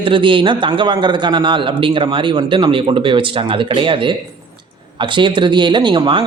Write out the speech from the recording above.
திருதியைனா தங்கம் வாங்குறதுக்கான நாள் அப்படிங்கிற மாதிரி வந்துட்டு நம்மளை கொண்டு போய் வச்சுட்டாங்க. அது கிடையாது. அக்ஷய திருதியையில் நீங்கள் வாங்க.